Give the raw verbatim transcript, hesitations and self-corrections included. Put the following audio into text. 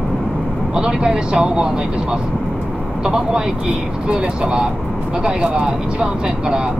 お乗り換え列車をご案内いたします。苫小牧駅普通列車は向かい側いちばん線から。